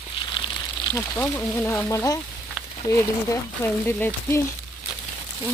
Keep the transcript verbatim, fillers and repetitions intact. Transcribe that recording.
അപ്പം അങ്ങനെ നമ്മളെ വീടിന്റെ ഫ്രണ്ടിലെത്തി.